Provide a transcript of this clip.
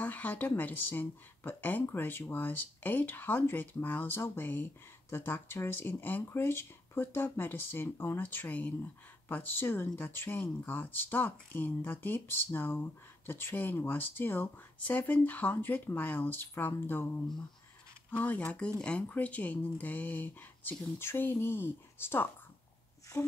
Had the medicine, but Anchorage was 800 miles away. The doctors in Anchorage put the medicine on a train, but soon the train got stuck in the deep snow. The train was still 700 miles from Nome. 아, 약은 앵커리지에 있는데 지금 train이 stuck.